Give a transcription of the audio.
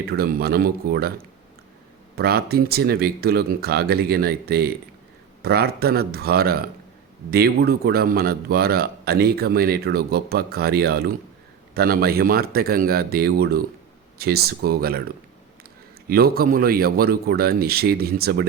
మనము కూడా ప్రార్థించిన వ్యక్తులం కాగలిగినైతే ప్రార్థన ద్వారా దేవుడు కూడా మన ద్వారా అనేకమైనటువంటి గొప్ప కార్యాలు తన మహిమార్థకంగా దేవుడు చేసుకోగలడు. లోకములో ఎవ్వరూ కూడా నిషేధించబడి.